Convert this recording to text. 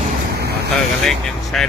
มอเตอร์กันเร่งยังใช้